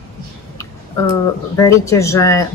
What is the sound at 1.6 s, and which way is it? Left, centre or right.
Speech, centre.